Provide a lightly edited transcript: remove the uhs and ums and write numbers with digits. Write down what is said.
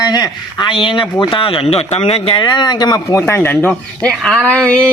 છે. આ એને પોતાનો ધંધો, તમને કહેલા ને કે મેં પોતાનો ધંધો એ આ રહ્યો. એ.